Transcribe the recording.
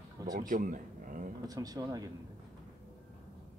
먹을 게 없네. 그거 참 시원하겠는데.